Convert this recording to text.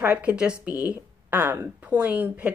Tribe could just be pulling